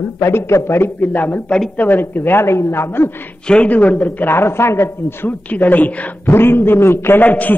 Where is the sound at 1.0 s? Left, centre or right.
Left.